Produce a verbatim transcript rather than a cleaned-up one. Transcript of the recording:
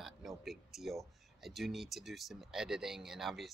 No big deal. I do need to do some editing, and obviously.